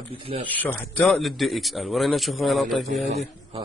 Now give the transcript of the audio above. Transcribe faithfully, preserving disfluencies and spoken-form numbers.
شو حتى لل deux XL. ورينا نشوف la taille فيها هذه.